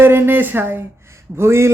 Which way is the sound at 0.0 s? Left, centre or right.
Right.